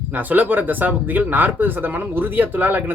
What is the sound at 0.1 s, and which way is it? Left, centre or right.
Speech, right.